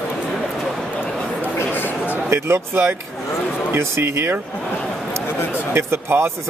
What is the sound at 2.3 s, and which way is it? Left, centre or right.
Speech, right.